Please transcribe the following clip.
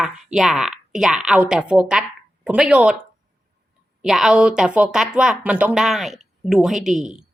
อย่าเอาแต่โฟกัสผลประโยชน์ อย่าเอาแต่โฟกัสว่ามันต้องได้ดูให้ดี